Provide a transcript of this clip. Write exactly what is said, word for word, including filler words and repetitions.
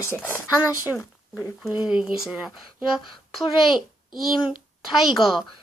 하나씩 보여드리겠습니다. 이거 프레임 타이거.